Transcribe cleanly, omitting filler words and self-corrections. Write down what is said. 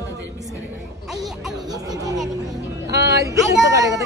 धेरै मिस गरेको है। किन जस्तो गरेको त?